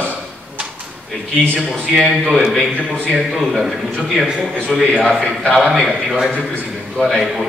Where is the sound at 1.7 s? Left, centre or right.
Centre.